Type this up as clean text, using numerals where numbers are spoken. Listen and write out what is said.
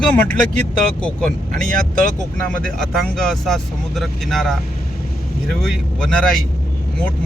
म्हटलं की तळ कोकण आणि या तळ कोकणामध्ये अथांग असा समुद्र किनारा, हिरवी वनराई, मोठ.